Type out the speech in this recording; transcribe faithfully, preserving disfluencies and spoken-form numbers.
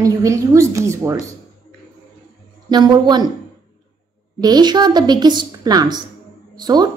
You will use these words. Number one, dash are the biggest plants. So